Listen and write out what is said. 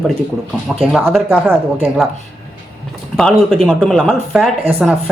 ஏற்படுத்தி கொடுக்கும். ஓகேங்களா? அதற்காக அது ஓகேங்களா. பால் உற்பத்தி மட்டும் இல்லாமல் ஃபேட் SNF.